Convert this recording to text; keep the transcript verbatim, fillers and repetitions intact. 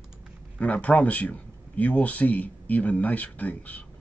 And I promise you, you will see even nicer things.